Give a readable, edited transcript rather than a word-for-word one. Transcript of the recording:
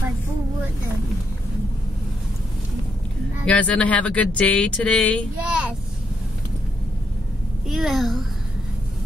You guys gonna have a good day today? Yes. We will.